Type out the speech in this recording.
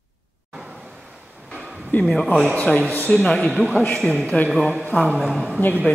W imię Ojca i Syna, i Ducha Świętego. Amen. Niech będzie.